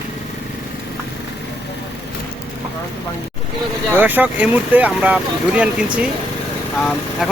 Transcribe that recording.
দর্শক, এই মুহূর্তে আমরা ডুরিয়ান কিনছি। এখন।